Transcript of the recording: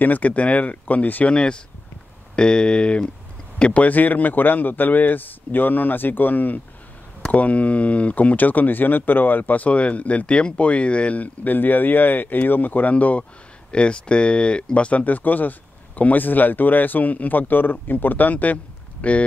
Tienes que tener condiciones que puedes ir mejorando. Tal vez yo no nací con muchas condiciones, pero al paso del tiempo y del día a día he ido mejorando bastantes cosas. Como dices, la altura es un factor importante.